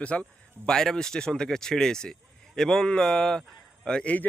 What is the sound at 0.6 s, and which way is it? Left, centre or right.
Speech, centre.